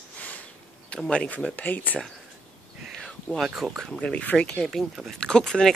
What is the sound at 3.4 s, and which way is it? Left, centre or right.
Speech, centre.